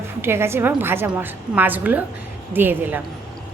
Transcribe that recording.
ফুটে গেছে এবং ভাজা মাছগুলো দিয়ে দিলাম।